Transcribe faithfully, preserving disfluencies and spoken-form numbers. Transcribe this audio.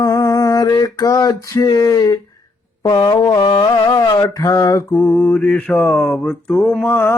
কাছে পাওয়া ঠাকুর, সব তোমার।